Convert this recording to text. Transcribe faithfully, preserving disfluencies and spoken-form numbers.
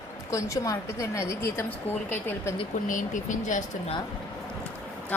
కొంచెం అరటి తిన్నది. గీతం స్కూల్కి అయితే వెళ్ళిపోయింది. ఇప్పుడు నేను టిఫిన్ చేస్తున్నా.